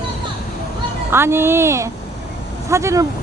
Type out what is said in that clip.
아니, 사진을.